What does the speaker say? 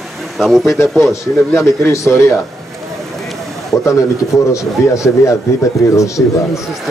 Θα μου πείτε πώς, είναι μια μικρή ιστορία. Όταν ο Νικηφόρος βίασε μια δίμετρη Ρωσίδα.